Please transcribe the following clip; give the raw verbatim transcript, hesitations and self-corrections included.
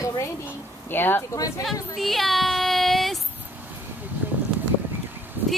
Randy. Yep. Come see us.